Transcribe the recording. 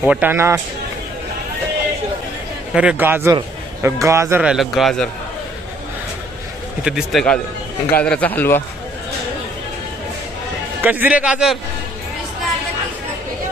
वटाणा. अरे गाजर, गाजर राहिलं, गाजर इथं दिसतंय गाजर, गाजराचा हलवा. कशी दिले गाजर?